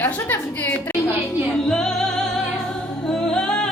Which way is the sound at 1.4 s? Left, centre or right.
Centre.